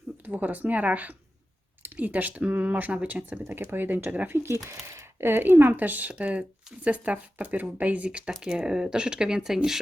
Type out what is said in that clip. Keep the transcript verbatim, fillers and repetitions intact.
W dwóch rozmiarach i też można wyciąć sobie takie pojedyncze grafiki. I mam też zestaw papierów Basic, takie troszeczkę więcej niż